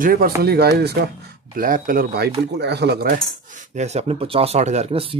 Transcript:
मुझे personally guys इसका black colour भाई बिल्कुल ऐसा लग रहा है जैसे अपने 50-60 हज़ार के ना।